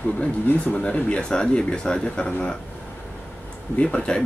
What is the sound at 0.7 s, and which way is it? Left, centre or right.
Speech, left.